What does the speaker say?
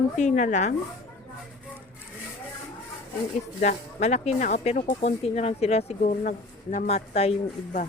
Kunti na lang. Yung isda. Malaki na oh, pero kukunti na lang sila siguro namatay yung iba.